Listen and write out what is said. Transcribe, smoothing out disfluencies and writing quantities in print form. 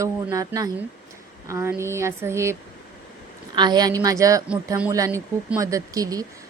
होणार नाही. आणि असं हे आहे. आणि माझ्या मोठ्या मुलांनी खूप मदत केली.